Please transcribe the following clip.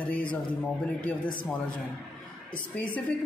Raise of the mobility of the smaller joint. Specific.